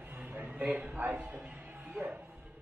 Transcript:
Maintain high strength here.